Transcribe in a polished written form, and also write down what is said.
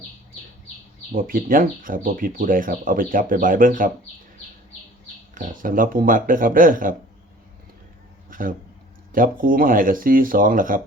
บ่ผิดหยังครับ บ่ผิดผู้ใดครับ เอาไปจับไปบายเบิ่งครับ ครับ สำหรับผู้มักเด้อครับเด้อครับ ครับ จับคู่มาให้ก็ 42 ล่ะครับ